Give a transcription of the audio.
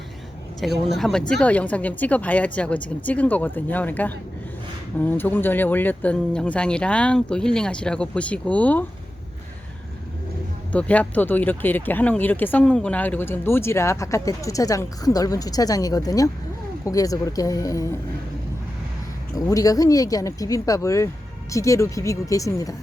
제가 오늘 한번 영상 좀 찍어 봐야지 하고 지금 찍은 거거든요. 그러니까 조금 전에 올렸던 영상이랑 또 힐링하시라고 보시고, 또 배합토도 이렇게 하는, 이렇게 썩는구나. 그리고 지금 노지라 바깥에 주차장, 큰 넓은 주차장이거든요. 거기에서 그렇게 우리가 흔히 얘기하는 비빔밥을 기계로 비비고 계십니다.